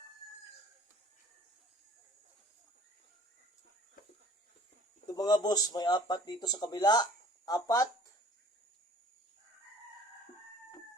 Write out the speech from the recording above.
Ito mga boss, may apat dito sa kabila. Apat.